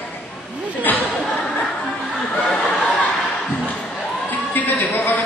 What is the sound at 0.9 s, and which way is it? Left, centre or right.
Chatter, left.